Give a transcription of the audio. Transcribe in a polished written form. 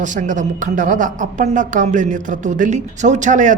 ಸಂಘದ ಮುಖಂಡರಾದ ಅಪ್ಪಣ್ಣ ಕಾಂಬ್ಳೆ ನೇತೃತ್ವದಲ್ಲಿ ಶೌಚಾಲಯ.